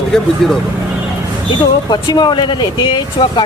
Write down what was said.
ಬಿದ್ದಿರೋದು. ಇದು ಪಶ್ಚಿಮ ವಲಯದಲ್ಲಿ ಯಥೇಚ್ಛವಾಗಿ.